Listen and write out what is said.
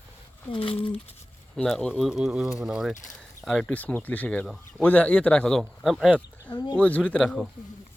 না, ওইভাবে না, ওরে আর একটু স্মুথলি শিখিয়ে দাও। ওই যে ইয়েতে রাখো, দাও আয়াত, ওই ঝুড়িতে রাখো।